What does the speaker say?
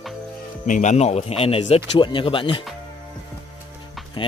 Mình bán nọ của thằng em này rất chuộng nha các bạn nhé.